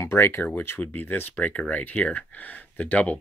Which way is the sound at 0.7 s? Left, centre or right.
Left.